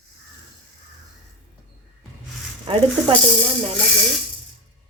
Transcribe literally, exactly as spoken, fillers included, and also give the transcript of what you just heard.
அடுத்து பார்த்திங்கன்னா மிளகு.